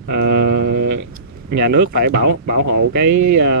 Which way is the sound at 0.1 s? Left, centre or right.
Right.